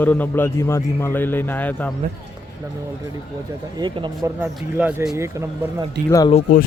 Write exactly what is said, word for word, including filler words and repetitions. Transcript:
નબળા ધીમા ધીમા લઈ લઈને આવ્યા હતા અમને, એટલે અમે ઓલરેડી પહોંચ્યા હતા. એક નંબરના ઢીલા છે, એક નંબરના ઢીલા લોકો છે.